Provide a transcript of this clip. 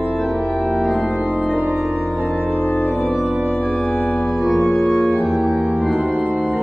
(no speech)